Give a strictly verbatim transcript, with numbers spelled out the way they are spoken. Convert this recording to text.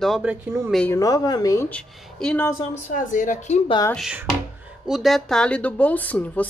Dobra aqui no meio novamente e nós vamos fazer aqui embaixo o detalhe do bolsinho. Vou